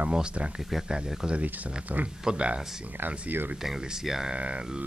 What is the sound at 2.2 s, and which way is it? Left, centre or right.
Speech, right.